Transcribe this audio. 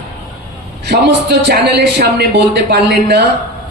সমস্ত চ্যানেলের সামনে বলতে পারলেন না।